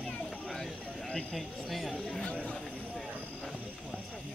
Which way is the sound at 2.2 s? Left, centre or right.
Left.